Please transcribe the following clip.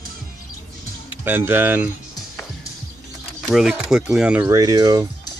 And then really quickly on the radio,